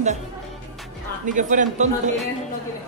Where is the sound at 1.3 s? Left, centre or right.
Right.